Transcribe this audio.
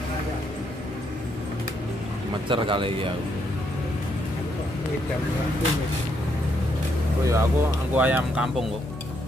Mecer kali iki aku. Oh ya, aku ayam kampung kok.